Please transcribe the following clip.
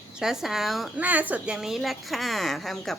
เช้าๆหน้าสดอย่างนี้แหละค่ะทำกับ